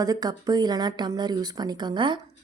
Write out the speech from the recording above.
அது கப்பு இல்லைனா tumbler use பண்ணிக்கோங்க.